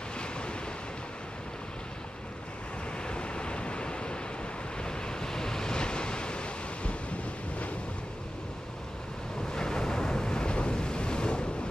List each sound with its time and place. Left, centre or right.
0.2 s waves: left
3.1 s waves: left
9.5 s waves: centre